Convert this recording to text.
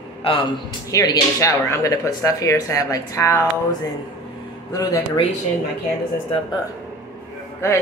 Here to get in the shower. I'm going to put stuff here so I have like towels and little decoration, my candles and stuff. Go ahead.